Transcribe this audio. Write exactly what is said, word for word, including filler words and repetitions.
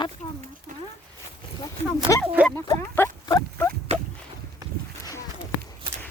ช่องนะคะ ลอดช่องข้าวโพดนะคะ ใช่